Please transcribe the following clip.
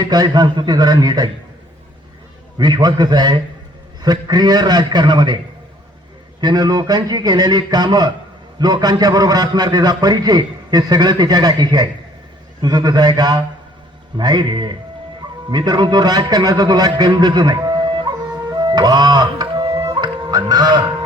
काय सांगतो ते जरा नीट आहे. विश्वास कसा आहे, सक्रिय राजकारणामध्ये त्यानं लोकांची केलेली कामं, लोकांच्या बरोबर असणार त्याचा परिचय, हे सगळं त्याच्या गाठीशी आहे. तुझं तसं आहे का? नाही रे. मी तर म्हणतो राजकारणाचा तुला गंधच नाही. वा अण्णा.